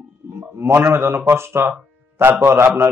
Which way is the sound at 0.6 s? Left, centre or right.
Right.